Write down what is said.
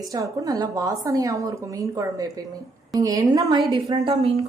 டேஸ்ட்டாக இருக்கும், நல்லா வாசனையாகவும் இருக்கும் மீன் குழம்பு எப்பயுமே. நீங்கள் என்ன மாதிரி டிஃப்ரெண்ட்டாக மீன்